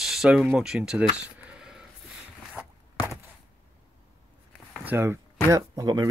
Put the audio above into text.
So much into this. So, yeah, I've got my